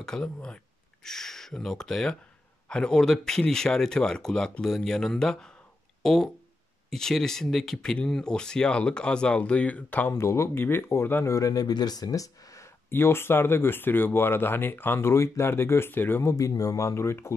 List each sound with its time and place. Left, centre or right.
0.0 s speech: centre
10.1 s speech: left
11.2 s speech: left
12.9 s speech: left
16.3 s speech: left